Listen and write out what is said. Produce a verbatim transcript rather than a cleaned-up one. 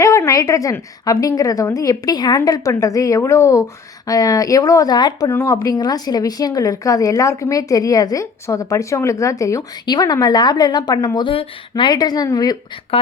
Nitrogen அப்படிங்கிறத வந்து எப்படி ஹேண்டில் பண்ணுறது, எவ்வளோ எவ்வளோ அதை ஆட் பண்ணணும் அப்படிங்கலாம் சில விஷயங்கள் இருக்குது. அது எல்லாருக்குமே தெரியாது. ஸோ அதை படித்தவங்களுக்கு தான் தெரியும். ஈவன் நம்ம லேப்ல எல்லாம் பண்ணும்போது நைட்ரஜன்.